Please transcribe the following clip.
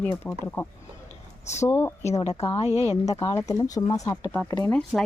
Video போட்டிருக்கோம். So இதோட காயை எந்த காலத்திலும் சும்மா சாப்பிட்டு பார்க்குறேன்னு.